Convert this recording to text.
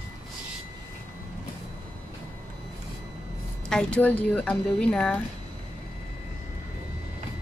I told you I'm the winner.